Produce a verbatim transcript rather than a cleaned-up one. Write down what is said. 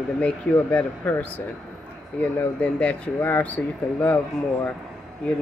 To make you a better person, you know, than that you are, so you can love more, you